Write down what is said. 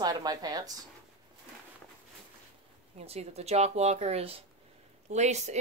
Side of my pants. You can see that the JockWalker is laced